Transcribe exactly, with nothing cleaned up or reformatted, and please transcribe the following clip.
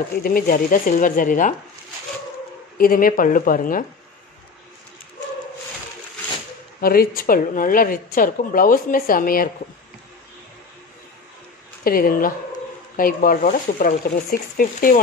இதுவுமே ஜரி தான், சில்வர் ஜரி தான். இதுவுமே பல்லு பாருங்கள், ரிச் பல்லு, நல்லா ரிச்சாக இருக்கும். ப்ளவுஸுமே செமையாக இருக்கும். தெரியுதுங்களா? கை பார்டரோட சூப்பராக கொடுத்துருங்க. Six fifty.